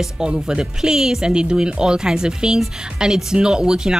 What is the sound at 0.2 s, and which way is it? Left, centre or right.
Speech, centre.